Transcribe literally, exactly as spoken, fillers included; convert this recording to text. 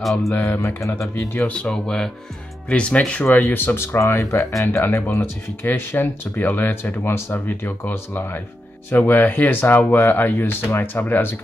I'll uh, make another video. So uh, please make sure you subscribe and enable notification to be alerted once that video goes live. So uh, here's how uh, I use my tablet. As you